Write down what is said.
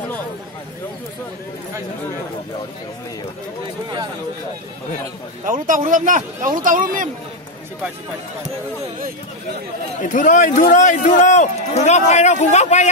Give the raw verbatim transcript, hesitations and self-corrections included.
Tauru tauru tamna tauru tauru mim. Inturo inturo inturo. Khungau pai ro khungau pai.